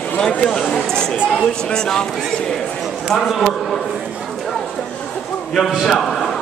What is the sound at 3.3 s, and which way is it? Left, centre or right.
Speech, centre.